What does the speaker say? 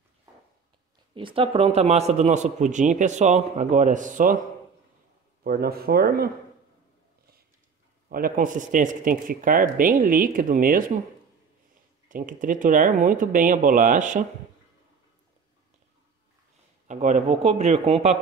Está pronta a massa do nosso pudim, pessoal. Agora é só pôr na forma. Olha a consistência que tem que ficar, bem líquido mesmo. Tem que triturar muito bem a bolacha. Agora eu vou cobrir com o papel.